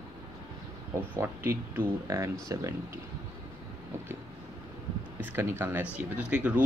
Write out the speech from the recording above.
और 42 and 70। Okay, इसका निकालना है HCF। तो इसका एक रूल।